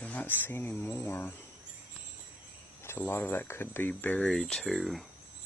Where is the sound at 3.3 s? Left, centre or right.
Left.